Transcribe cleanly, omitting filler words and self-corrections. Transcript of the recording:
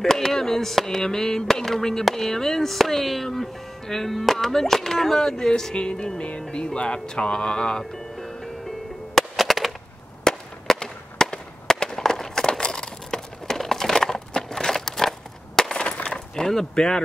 Bam and slam and bang a ring a bam and slam. And Mama Jamma this handy mandy laptop. And the battery.